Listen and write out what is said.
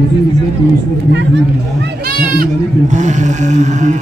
O'zingizga tegishli turar joylar va uyali telefon apparatlaringizni.